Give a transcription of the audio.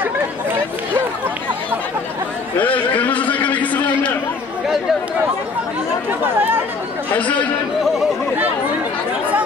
Evet, kırmızı takım 2-0 önde. Hazır.